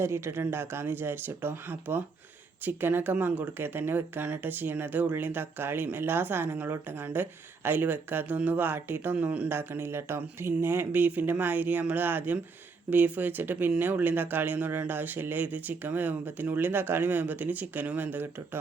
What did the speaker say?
അരി ഇട്ടിട്ട് ഉണ്ടാക്കാമെന്ന് വിചാരിച്ചു കേട്ടോ. അപ്പോൾ ചിക്കനൊക്കെ മങ്കുടുക്കയിൽ തന്നെ വെക്കുകയാണ് കേട്ടോ ചെയ്യണത്. ഉള്ളിയും തക്കാളിയും എല്ലാ സാധനങ്ങളും ഇട്ടങ്ങാണ്ട് അതിൽ വെക്കുക. അതൊന്നും വാട്ടിയിട്ടൊന്നും ഉണ്ടാക്കണില്ല കേട്ടോ. പിന്നെ ബീഫിന്റെ മാതിരി നമ്മൾ ആദ്യം ബീഫ് വെച്ചിട്ട് പിന്നെ ഉള്ളിയും തക്കാളിയൊന്നും ഇടേണ്ട ആവശ്യമില്ല. ഇത് ചിക്കൻ വേകുമ്പത്തിന് ഉള്ളിയും തക്കാളിയും വേകുമ്പത്തിന് ചിക്കനും വെന്ത് കിട്ടും കേട്ടോ.